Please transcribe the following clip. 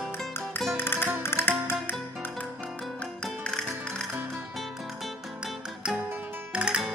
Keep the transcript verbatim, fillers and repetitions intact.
(no speech)